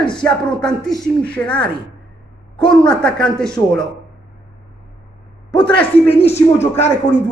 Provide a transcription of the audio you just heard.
Si aprono tantissimi scenari con un attaccante solo. Potresti benissimo giocare con i due.